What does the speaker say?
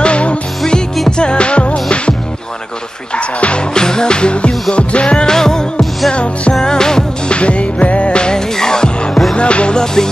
Freaky town. You wanna go to Freaky Town, baby? Can I feel you go down, downtown, baby? Oh, yeah. When I roll up in